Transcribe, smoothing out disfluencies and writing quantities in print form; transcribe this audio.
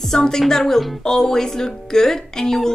Something that will always look good and you will